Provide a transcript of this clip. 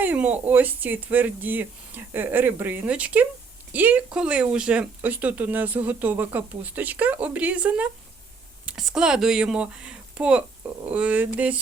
Ось ці тверді ребриночки. І коли вже ось тут у нас готова капусточка обрізана, складуємо по десь.